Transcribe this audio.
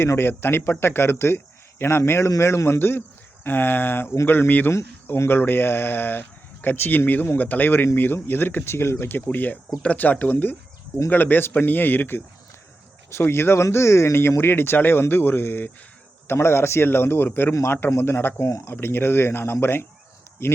என்னுடைய தனிப்பட்ட கருத்து. ஏன்னா மேலும் மேலும் வந்து உங்கள் மீதும் உங்களுடைய கட்சியின் மீதும் உங்கள் தலைவரின் மீதும் எதிர்க்கட்சிகள் வைக்கக்கூடிய குற்றச்சாட்டு வந்து உங்களை பேஸ் பண்ணியே இருக்குது. ஸோ இதை வந்து நீங்கள் முறியடித்தாலே வந்து ஒரு தமிழக அரசியலில் வந்து ஒரு பெரும் மாற்றம் வந்து நடக்கும் அப்படிங்கிறது நான் நம்புகிறேன். இனி.